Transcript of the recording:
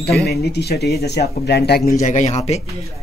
एकदम mainly T shirt है ये, जैसे आपको ब्रांड टैग मिल जाएगा यहाँ पे।